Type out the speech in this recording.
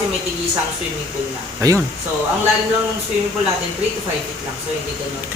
May tigisang swimming pool na. Ayun. So, ang lalim lang ng swimming pool natin, 3 to 5 feet lang. So, hindi ganun.